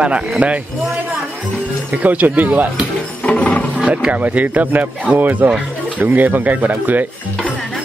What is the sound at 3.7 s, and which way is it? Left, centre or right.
Speech, centre.